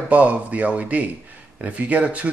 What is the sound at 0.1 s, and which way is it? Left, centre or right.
A man's voice, right.